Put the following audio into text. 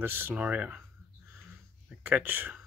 This scenario, the catch.